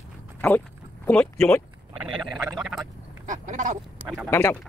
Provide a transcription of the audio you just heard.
Áo mới, khung mới, diều mới. 30 sao.